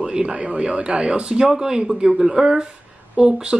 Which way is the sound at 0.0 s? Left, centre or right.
Centre.